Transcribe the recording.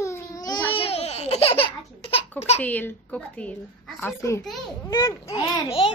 مش عصير كوكتيل، اسمها اكل. كوكتيل كوكتيل. عصير. عارف.